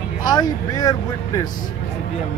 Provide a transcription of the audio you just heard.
I bear witness.